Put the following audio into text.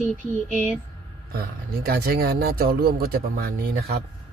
GPS นี่การใช้งานหน้าจอร่วมก็จะประมาณนี้นะครับ